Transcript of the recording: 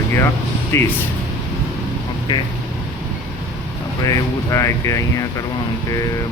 30. Okay, આપણે એવું થાય કે અહીંયા કરવાનું કે.